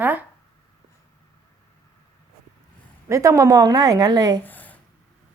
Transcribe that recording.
ฮะ ไม่ต้องมามองหน้าอย่างนั้นเลย